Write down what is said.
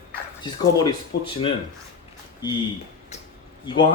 디스커버리 스포츠는 이거.